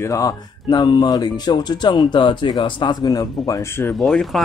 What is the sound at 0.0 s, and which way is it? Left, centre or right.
Speech, left.